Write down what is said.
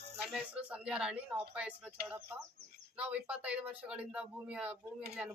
ನನ್ನ ಹೆಸರು ಸಂಧ್ಯಾ ರಾಣಿ, ನಮ್ಮ ಅಪ್ಪ ಹೆಸರು ಚೌಡಪ್ಪ. ನಾವು 25 ವರ್ಷಗಳಿಂದ ಭೂಮಿಯಲ್ಲಿ.